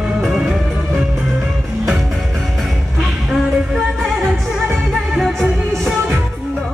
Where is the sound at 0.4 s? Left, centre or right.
Centre.